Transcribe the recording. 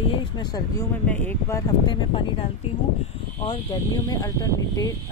इसमें सर्दियों में मैं एक बार हफ्ते में पानी डालती हूँ और गर्मियों में अल्टरनेट।